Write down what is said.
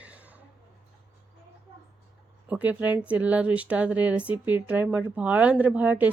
Okay friends, ಎಲ್ಲರೂ ಇಷ್ಟ ಆದರೆ ರೆಸಿಪಿ ಟ್ರೈ ಮಾಡಿ. ಭಾಳ ಅಂದರೆ ಭಾಳ ಟೇಸ್ಟ್.